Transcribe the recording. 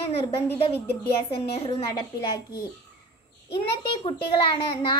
നിർബന്ധിത വിദ്യാഭ്യാസം നെഹ്റു നടപ്പിലാക്കി. ഇന്നത്തെ കുട്ടികളാണ്.